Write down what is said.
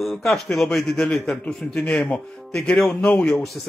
kaštai labai dideli ten tų siuntinėjimo. Tai geriau naują užsisakyt.